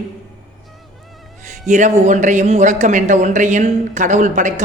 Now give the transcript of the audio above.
இரவு ஒன்றையும் உறக்கம் என்ற ஒன்றையும் கடவுள் படைக்க.